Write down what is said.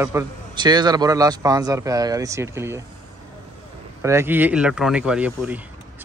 पर 6000 बोला, लास्ट 5000 पे आएगा इस सीट के लिए। पर है कि ये इलेक्ट्रॉनिक वाली है पूरी।